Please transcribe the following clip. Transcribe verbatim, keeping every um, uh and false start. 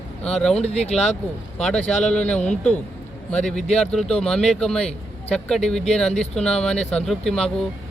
Round the clock పాఠశాలలోనే ఉంటూ మరి విద్యార్థులతో మమేకమై చక్కటి విద్యను అందిస్తున్నామనే సంతృప్తి మాకు.